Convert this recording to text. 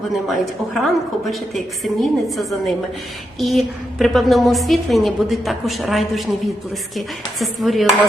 Вони мають огранку, бачите, як все міниться за ними. І при певному освітленні будуть також райдужні відблиски. Це створює у нас.